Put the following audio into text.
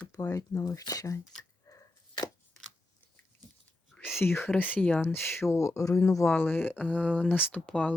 Наступають на Вовчанськ. Всіх росіян, що руйнували, наступали.